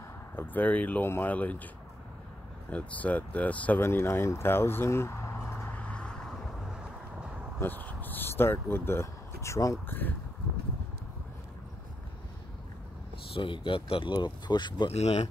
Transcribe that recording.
A very low mileage. It's at 79,000. Let's start with the trunk. So you got that little push button there.